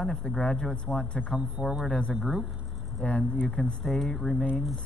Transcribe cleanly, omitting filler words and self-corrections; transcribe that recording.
If the graduates want to come forward as a group, and you can stay, remain.